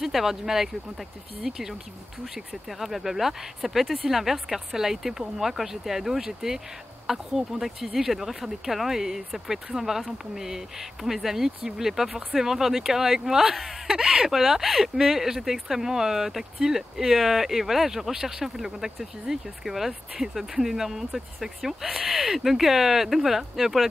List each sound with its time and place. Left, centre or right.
0.0 s speech: centre
18.1 s speech: centre